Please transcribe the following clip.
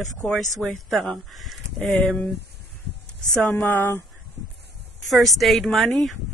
Of course, with some first aid money.